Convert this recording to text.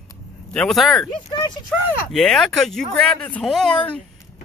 That was her. You scratched the truck. Yeah, because you grabbed his horn.